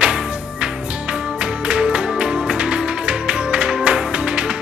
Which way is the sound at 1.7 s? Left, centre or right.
Right.